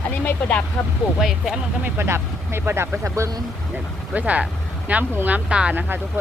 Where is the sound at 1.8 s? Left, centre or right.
Right.